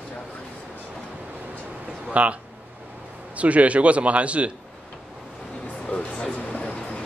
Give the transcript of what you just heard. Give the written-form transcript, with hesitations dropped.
啊，数学学过什么函式？